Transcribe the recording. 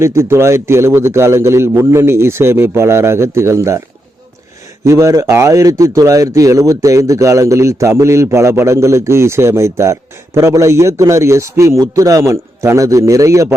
1970 காலங்களில் முன்னணி இசையமைப்பாளராக திகழ்ந்தார். இவர் 1975 காலங்களில் தமிழில் பல படங்களுக்கு இசையமைத்தார். பிரபல இயக்குனர் SP Muthuraman தனது நிறைய